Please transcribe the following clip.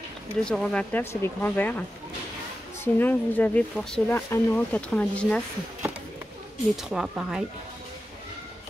2,29 €, c'est des grands verres. Sinon, vous avez pour cela 1,99 €. Les trois, pareil.